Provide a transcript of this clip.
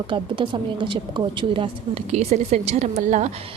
ఒక అద్భుత సమయంగా చెప్పుకోవచ్చు. ఈ రాశి వారికి శని సంచారం వల్ల.